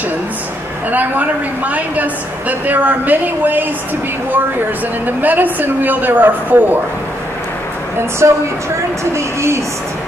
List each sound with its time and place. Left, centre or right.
0.9 s a woman's voice: right
5.0 s a woman's voice: right
8.2 s a woman's voice: right